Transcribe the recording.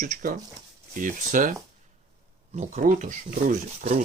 І все. Ну круто ж, друзі, круто.